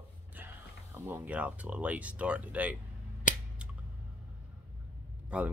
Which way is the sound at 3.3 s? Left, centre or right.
Left.